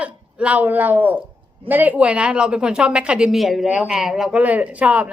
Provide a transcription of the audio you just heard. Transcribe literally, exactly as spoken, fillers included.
เราเราไม่ได้อวยนะ เราเป็นคนชอบแมคคาเดเมียอยู่แล้วไง เราก็เลยชอบนะ